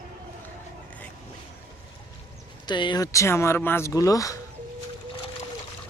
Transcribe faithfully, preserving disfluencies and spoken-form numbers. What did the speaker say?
তো এই হচ্ছে আমার মাছগুলো।